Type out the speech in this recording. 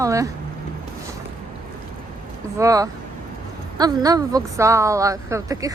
На вокзалах, в таких.